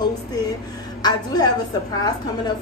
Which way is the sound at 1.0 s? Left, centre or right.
Centre.